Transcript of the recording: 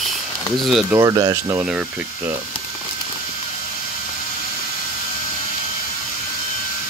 This is a DoorDash no one ever picked up.